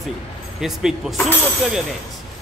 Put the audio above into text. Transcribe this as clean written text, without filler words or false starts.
Respeito por sua caminhonete.